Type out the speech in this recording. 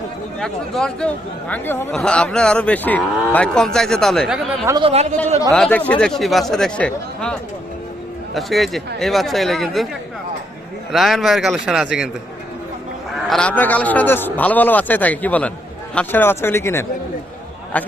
110 দেও ভাঙ্গে হবে। ও, আপনার আরো বেশি ভাই, কম চাইছে তাহলে। দেখেন ভাই, ভালো করে ভালো করে চলেন। হ্যাঁ, দেখছি দেখছি, বাচ্চা দেখছে। দর্শক, এই যে এই বাচ্চা এলে কিন্তু রায়হান ভাইয়ের কালেকশন আছে কিন্তু। আর আপনার কালেকশন তো ভালো ভালো বাচ্চাই থাকে, কি বলেন? হাটসারা বাচ্চাগুলি কিনেন। আজকে।